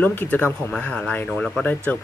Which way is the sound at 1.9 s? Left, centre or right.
Left.